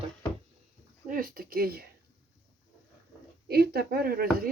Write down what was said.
Так. І ось такий. І тепер розрізаємо.